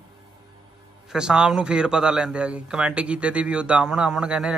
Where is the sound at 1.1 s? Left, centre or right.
Centre.